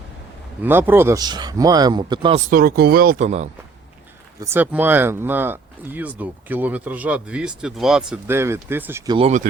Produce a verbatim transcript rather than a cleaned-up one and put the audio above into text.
На продаж маємо п'ятнадцятого року Велтона. Прицеп має на їзду кілометража двісті двадцять дев'ять тисяч кілометрів.